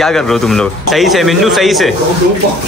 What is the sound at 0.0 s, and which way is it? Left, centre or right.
Speech, centre.